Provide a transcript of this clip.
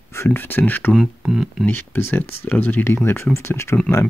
15 Stunden nicht besetzt, also die liegen seit 15 Stunden.